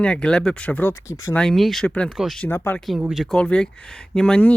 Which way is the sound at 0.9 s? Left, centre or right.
Left.